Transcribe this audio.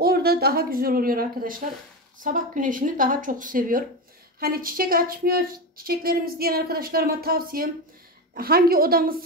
Orada daha güzel oluyor arkadaşlar. Sabah güneşini daha çok seviyor. Hani çiçek açmıyor çiçeklerimiz diyen arkadaşlarıma tavsiyem, hangi odanız